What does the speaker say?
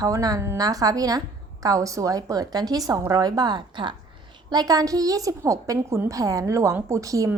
ท่านั้นนะคะพี่นะ เก่าสวยเปิดกันที่ 200 บาทค่ะ รายการที่ 26 เป็นขุนแผนหลวงปู่ทิม